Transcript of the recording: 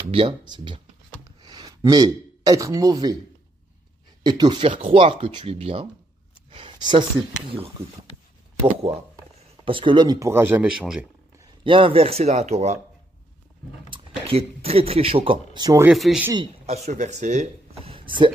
Bien, c'est bien. Mais être mauvais et te faire croire que tu es bien, ça c'est pire que tout. Pourquoi? Parce que l'homme, il ne pourra jamais changer. Il y a un verset dans la Torah qui est très très choquant. Si on réfléchit à ce verset, c'est